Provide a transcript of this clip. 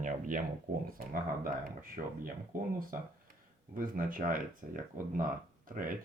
Об'єму конуса. Нагадаємо, що об'єм конуса визначається як 1 третя.